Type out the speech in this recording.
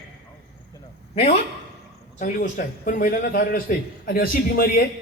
नाही होत? चांगली गोष्ट आहे. पण महिलांना थायरॉइड असते आणि अशी बिमारी आहे.